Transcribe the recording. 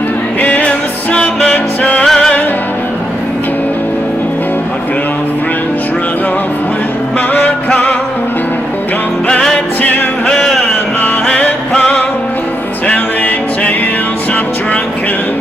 In the summertime, my girlfriend's run off with my car, gone back to her ma and pa, telling tales of drunken.